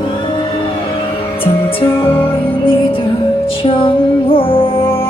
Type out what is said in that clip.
等待你的掌握。